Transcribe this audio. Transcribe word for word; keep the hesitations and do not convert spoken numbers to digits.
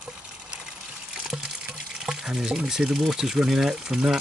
And as you can see, the water's running out from that.